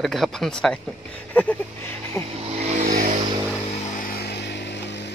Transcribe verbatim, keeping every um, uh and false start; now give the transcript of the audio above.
Harga Avanza ini.